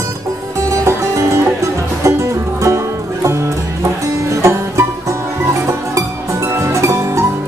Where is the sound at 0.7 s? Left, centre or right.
Right.